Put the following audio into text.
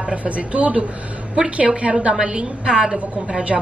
Pra fazer tudo, porque eu quero dar uma limpada, eu vou comprar de